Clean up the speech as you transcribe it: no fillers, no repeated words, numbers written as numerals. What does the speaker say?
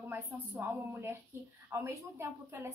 Mais sensual, uma mulher que, ao mesmo tempo que ela é